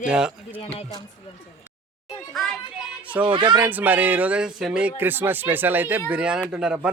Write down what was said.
Biryani items. So okay friends, మరి ఈరోజు semi Christmas special అయితే బిర్యానీ అంటున్నారు.